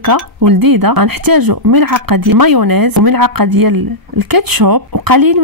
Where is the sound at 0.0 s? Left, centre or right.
Right.